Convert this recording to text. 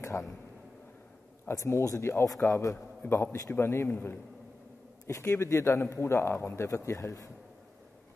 Kann, als Mose die Aufgabe überhaupt nicht übernehmen will. Ich gebe dir deinen Bruder Aaron, der wird dir helfen.